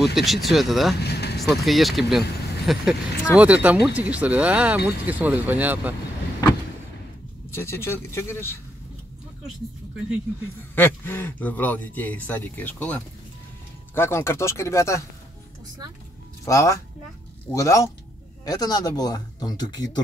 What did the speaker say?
Будет точить все это, да? Сладкоежки, блин. Смотрят там мультики, что ли? А, мультики смотрят, понятно. Че говоришь? Покушать спокойно не дают. Забрал детей из садика и школы. Как вам картошка, ребята? Вкусно. Слава? Да. Угадал? Это надо было? Там такие